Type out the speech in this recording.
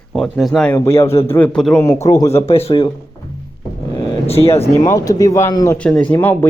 От, не знаю, бо я вже по другому кругу записую, чи я знімав тобі ванну, чи не знімав, бо